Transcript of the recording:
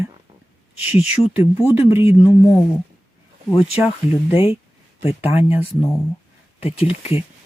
Чи чути будем рідну мову? В очах людей питання знову. Та тільки.